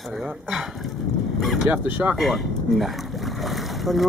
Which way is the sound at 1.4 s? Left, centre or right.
Centre.